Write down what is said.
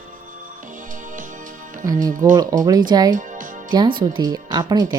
અને ગોળ ઓગળી જાય ત્યાં સુધી આપણે તેને.